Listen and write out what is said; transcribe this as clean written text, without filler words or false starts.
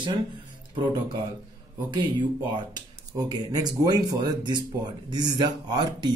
Protocol. Okay, UART. Okay, next going further, this part, this is the RTC.